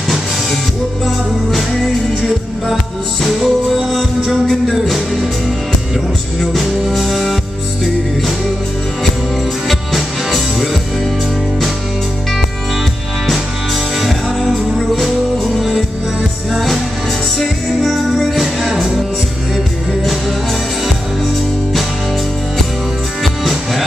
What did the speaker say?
Been warped by the rain, driven by the snow. Well, I'm drunk and dirty. Don't you know I'm still? Well, out on the road late last night, seen my pretty Alice make her headlight.